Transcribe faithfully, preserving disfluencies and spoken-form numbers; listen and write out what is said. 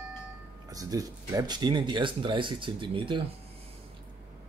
Also das bleibt stehen in die ersten dreißig Zentimeter.